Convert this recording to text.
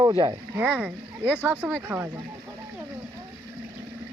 যায়? হ্যাঁ হ্যাঁ, এ সব সময় খাওয়া যায়।